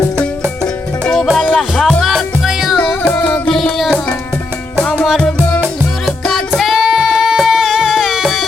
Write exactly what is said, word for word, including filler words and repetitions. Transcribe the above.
পুবাল হাওয়া কয়া গিয়া আমার বন্ধুর কাছে।